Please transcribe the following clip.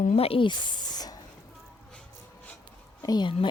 Mais. Ayan,